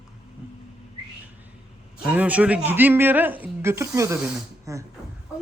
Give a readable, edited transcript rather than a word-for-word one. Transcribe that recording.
Hani diyorum şöyle gideyim bir yere, götürtmüyor da beni. Heh.